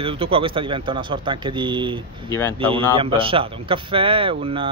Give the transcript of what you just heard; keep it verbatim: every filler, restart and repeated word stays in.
Tutto qua, questa diventa una sorta anche di, di, diventa un di ambasciata, un caffè, un,